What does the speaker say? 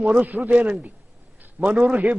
మనుస్మృతేనండి. మనుర్హి.